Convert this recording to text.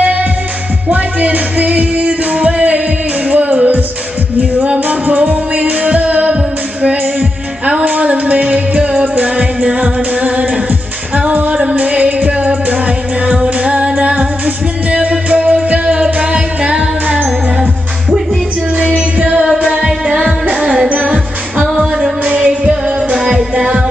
Why can't it be the way it was? You are my homie, lover, and friend. I wanna make up right now, nah, nah. I wanna make up right now, nah, nah. Wish we never broke up right now, nah, nah. We need to link up right now, nah, nah. I wanna make up right now.